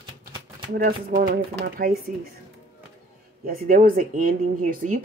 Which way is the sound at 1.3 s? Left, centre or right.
Right.